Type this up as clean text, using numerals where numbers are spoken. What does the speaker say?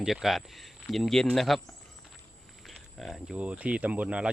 รรยากาศเย็นๆนะครับ อยู่ที่ตำบลนาลา